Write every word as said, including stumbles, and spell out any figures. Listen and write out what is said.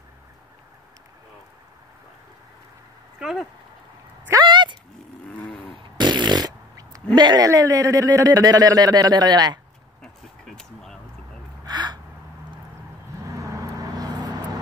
Scarlett! Scarlett! That's a good smile. That's a better.